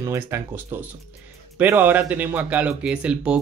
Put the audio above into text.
No es tan costoso. Pero ahora tenemos acá lo que es el